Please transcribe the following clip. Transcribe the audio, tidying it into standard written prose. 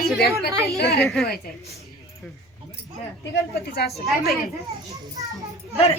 असू द्या. ते गणपतीचं असं. काय म्हणायचं? बरं.